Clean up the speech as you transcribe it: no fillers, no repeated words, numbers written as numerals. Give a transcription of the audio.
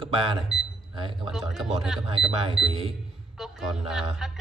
Cấp 3 này. Đấy, các bạn chọn cấp 1 hay cấp 2, cấp 3 thì tùy ý. Còn.